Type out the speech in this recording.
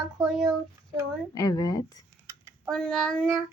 Koyuyorsun. Evet. Onlarını.